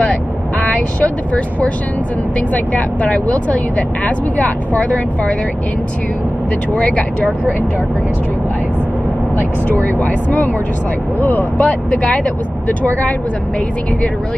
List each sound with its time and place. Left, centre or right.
0.0 s vehicle: left
2.5 s speech: left
6.7 s speech: left
10.0 s speech: left
11.6 s speech: left